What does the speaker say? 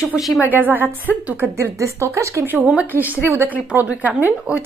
شوفوا شي magasin غتسد وكدير déstockage، كيمشيو هما كيشريو داك les produits كاملين.